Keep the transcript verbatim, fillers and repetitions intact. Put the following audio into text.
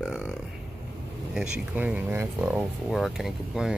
Uh, yeah, she clean, man. For oh four, I can't complain.